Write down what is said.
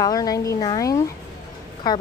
$1.99.